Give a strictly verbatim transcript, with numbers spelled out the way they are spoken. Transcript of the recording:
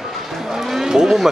먹어본 맛.